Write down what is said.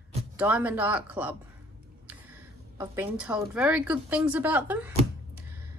Diamond Art Club. I've been told very good things about them.